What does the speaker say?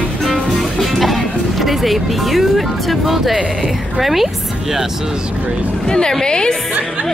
It is a beautiful day. Right, Mace? Yes, this is crazy. In there, Mace.